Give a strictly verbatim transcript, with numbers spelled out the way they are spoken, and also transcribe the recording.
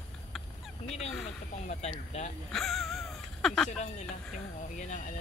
Hindi lang naman ito pang matanda. Gusto lang nila, tingnan mo, yan ang ano.